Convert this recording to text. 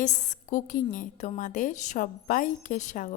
S কুকিংয়ে তোমাদের সবাইকে স্বাগত।